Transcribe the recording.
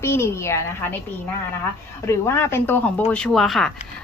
New Year นะคะ ในปีหน้านะคะ หรือว่าเป็นตัวของโบชัวค่ะ